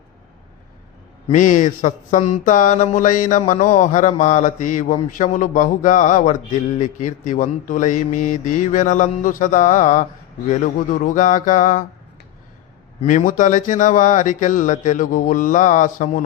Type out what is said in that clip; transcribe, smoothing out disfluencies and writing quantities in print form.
మీ సత్సంతానములైన మనోహర మాలతీ వంశములు బహుగా వర్ధిల్లి కీర్తివంతులై మీ దీవెనలందు సదా వెలుగుదురుగాక. మిము తలచిన వారికెల్ల తెలుగు ఉల్లాసమును.